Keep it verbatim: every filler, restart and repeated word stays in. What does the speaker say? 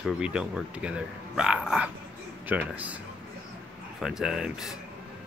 Where we don't work together. Rah! Join us. Fun times.